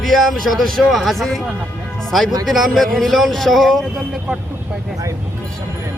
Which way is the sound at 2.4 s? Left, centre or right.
Centre.